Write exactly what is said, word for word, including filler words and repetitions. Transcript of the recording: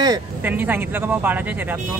त्यांनी सांगितलं का बाबा बाळाच्या शरीरात दोन.